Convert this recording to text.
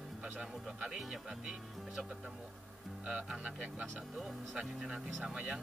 Kalau misalkan mau dua kali ya berarti besok ketemu anak yang kelas 1, selanjutnya nanti sama yang